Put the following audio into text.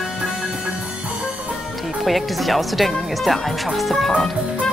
Die Projekte sich auszudenken, ist der einfachste Part.